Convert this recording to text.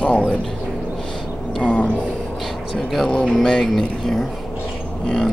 Solid. So I've got a little magnet here, and